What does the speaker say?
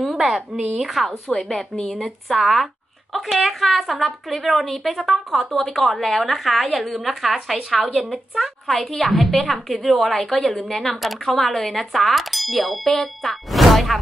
แบบนี้ขาวสวยแบบนี้นะจ๊ะโอเคค่ะสำหรับคลิปวิดีโอนี้เป้จะต้องขอตัวไปก่อนแล้วนะคะอย่าลืมนะคะใช้เช้าเย็นนะจ๊ะใครที่อยากให้เป้ทำคลิปวิดีโออะไรก็อย่าลืมแนะนำกันเข้ามาเลยนะจ๊ะเดี๋ยวเป้จะทยอยทำ